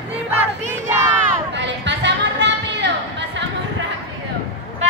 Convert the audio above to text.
¡Ni pastillas! Vale, pasamos rápido, pasamos rápido.